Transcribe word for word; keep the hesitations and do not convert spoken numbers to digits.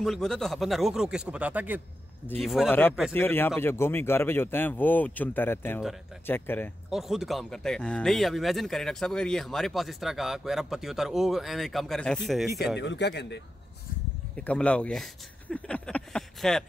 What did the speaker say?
मुल्क में होता तो बंदा रोक रोक के इसको बताता कि जी वो अरब पति और यहाँ पे जो गोमी गार्बेज होते हैं वो चुनता रहते हैं, वो रहता है। चेक करें और खुद काम करता है। हाँ। नहीं, अब इमेजिन करें डॉक्टर साहब, अगर ये हमारे पास इस तरह का कोई अरबपति होता और वो ਐਵੇਂ काम करे, की कहंदे उन्होंने, क्या कहंदे? ये कमला हो गया। खैर।